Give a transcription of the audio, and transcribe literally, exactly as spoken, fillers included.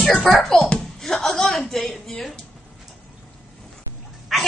You're purple. I'll go on a date with you. I